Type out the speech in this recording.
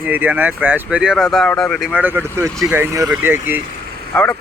ഏരിയയാണ്. Crash barrier അതാ അവിടെ റെഡിമെയ്ഡൊക്കെ എടുത്ത് വെച്ച് കഴിഞ്ഞ് റെഡിയാക്കി. അവിടെ.